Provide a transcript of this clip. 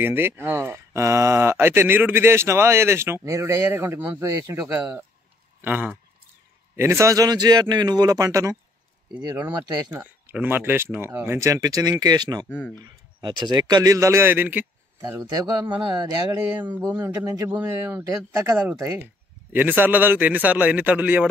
జరిగింది. అయితే నీరుడు బిది వేసినావా, ఏది వేసినావు? నీరుడు వేయలేకుంటే ముందు వేసింటే ఒక. ఎన్ని సంవత్సరాల నుంచి చేయట్టు నువ్వుల పంటను? ఇది 2 మట్లు వేసిన. 2 మట్లు వేసినావు, మంచిగా అనిపించింది, ఇంకా వేసినావు. అచ్చా, ఎక్క నీళ్ళు తలగా దీనికి? తరుగుతాయి. ఒక మన రేగడి భూమి ఉంటే, మంచి భూమి ఉంటే తక్కువ తరుగుతాయి. ఎన్నిసార్లు తరుగుతాయి? ఎన్నిసార్లు ఎన్ని తడులు?